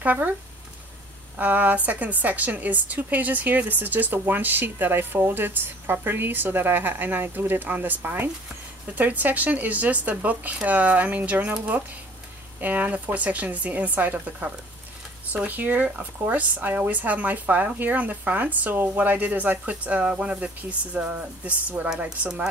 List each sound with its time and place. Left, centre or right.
0.0 s a woman's voice: right
1.3 s a woman's voice: right
12.5 s a woman's voice: right